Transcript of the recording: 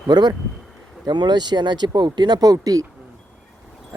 बरोबर? त्यामुळं शेणाची पवटी ना पवटी.